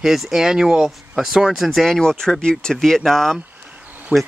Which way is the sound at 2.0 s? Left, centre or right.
Centre.